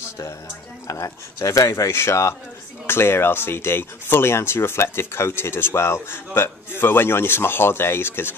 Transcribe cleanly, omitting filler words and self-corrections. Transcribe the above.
Pan out. So very, very sharp, clear LCD, fully anti-reflective coated as well. But for when you're on your summer holidays, because